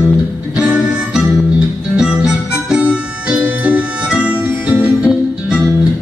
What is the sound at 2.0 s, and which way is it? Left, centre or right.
Music, centre.